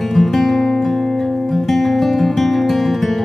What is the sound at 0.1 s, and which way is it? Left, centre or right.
Music, centre.